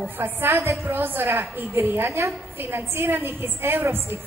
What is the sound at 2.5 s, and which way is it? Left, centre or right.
A woman's voice, right.